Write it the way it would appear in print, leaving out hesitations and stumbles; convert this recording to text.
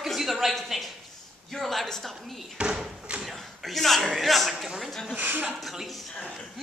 Gives you the right to think you're allowed to stop me? You know, Are you serious? You're not the government. You're not the police.